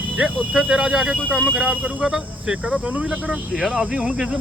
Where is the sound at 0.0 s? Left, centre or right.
Right.